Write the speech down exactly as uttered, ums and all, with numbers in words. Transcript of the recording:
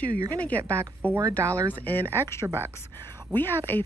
You're gonna get back four dollars in extra bucks. We have a